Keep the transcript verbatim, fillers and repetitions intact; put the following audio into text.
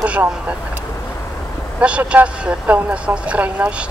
Porządek. Nasze czasy pełne są skrajności.